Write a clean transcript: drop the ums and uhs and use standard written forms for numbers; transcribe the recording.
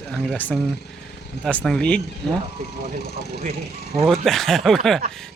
Ang taas ng liig, no? Tigmo rin makabuhi. Puta.